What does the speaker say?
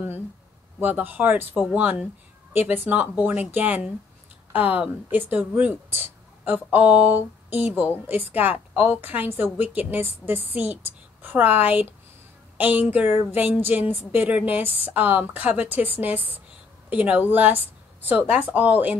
Well, the hearts, for one, if it's not born again, is the root of all evil. It's got all kinds of wickedness, deceit, pride, anger, vengeance, bitterness, covetousness, lust. So that's all in